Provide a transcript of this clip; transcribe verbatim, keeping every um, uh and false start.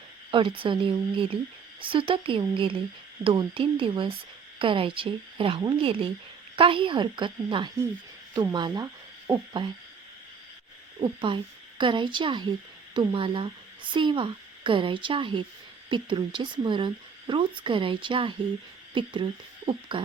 अडचण येऊन गेली, सुतक येऊन गेले, दोन तीन दिवस करायचे राहून गेले, काही हरकत नाही. तुम्हाला उपाय उपाय करायचे आहेत, तुम्हाला सेवा करायच्या आहेत, पितृंचे स्मरण रोज करायचे आहे, पितृ उपकार.